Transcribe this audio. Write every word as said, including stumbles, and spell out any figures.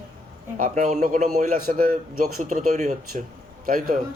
আপনার অন্য কোনো মহিলার সাথে যোগসূত্র তৈরি হচ্ছে, তাই তো?